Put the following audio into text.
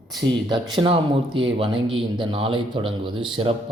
ஸ்ரீ தட்சிணாமூர்த்தியை வணங்கி இந்த நாளை தொடங்குவது சிறப்பாக.